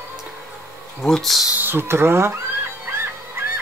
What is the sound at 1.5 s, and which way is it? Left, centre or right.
Speech, right.